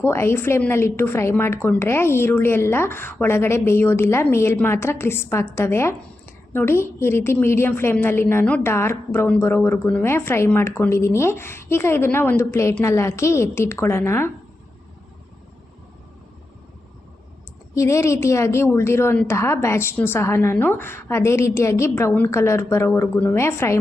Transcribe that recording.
High ಫ್ಲೇಮ್ನಲ್ಲಿಟ್ಟು fry ಮಾಡಿಕೊಂಡ್ರೆ ಈರುಳ್ಳಿ ಎಲ್ಲ ಒಳಗಡೆ ಬೇಯೋದಿಲ್ಲ, ಮೇಲ್ ಮಾತ್ರ ಕ್ರಿಸ್ಪ್ ಆಗ್ತವೆ. ನೋಡಿ, ಈ ರೀತಿ ಮೀಡಿಯಮ್ ಫ್ಲೇಮ್ನಲ್ಲಿ ನಾನು ಡಾರ್ಕ್ ಬ್ರೌನ್ ಬರೋವರೆಗೂ ಫ್ರೈ ಮಾಡ್ಕೊಂಡಿದ್ದೀನಿ. ಈಗ ಇದನ್ನು ಒಂದು ಪ್ಲೇಟ್ನಲ್ಲಿ ಹಾಕಿ ಎತ್ತಿಟ್ಕೊಳ್ಳೋಣ. ಇದೇ ರೀತಿಯಾಗಿ ಉಳಿದಿರೋಂತಹ ಬ್ಯಾಚ್ನು ಸಹ ನಾನು ಅದೇ ರೀತಿಯಾಗಿ ಬ್ರೌನ್ ಕಲರ್ ಬರೋವರೆಗೂ ಫ್ರೈ.